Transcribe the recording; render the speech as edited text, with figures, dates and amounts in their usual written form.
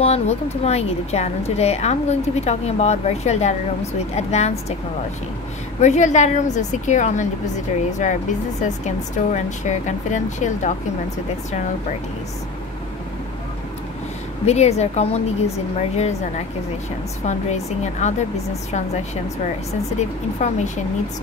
Everyone, welcome to my YouTube channel. Today I'm going to be talking about virtual data rooms with advanced technology. Virtual data rooms are secure online repositories where businesses can store and share confidential documents with external parties. VDRs are commonly used in mergers and acquisitions, fundraising, and other business transactions where sensitive information needs